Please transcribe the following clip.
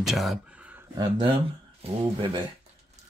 Job on them. Oh, baby.